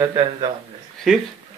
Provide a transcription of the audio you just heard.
Denize hamlesi. Siz?